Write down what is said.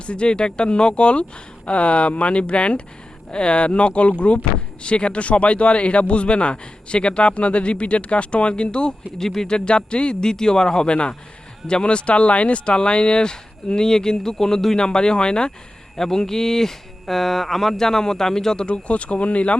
যে এটা একটা নকল মানে ব্র্যান্ড, নকল গ্রুপ, সেক্ষেত্রে সবাই তো আর এটা বুঝবে না। সেক্ষেত্রে আপনাদের রিপিটেড কাস্টমার কিন্তু রিপিটেড যাত্রী দ্বিতীয়বার হবে না। যেমন স্টার লাইনের নিয়ে কিন্তু কোনো দুই নাম্বারই হয় না। এবং কি আমার জানা মতে আমি যতটুকু খোঁজখবর নিলাম।